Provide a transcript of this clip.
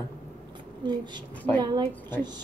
Like, yeah, like just.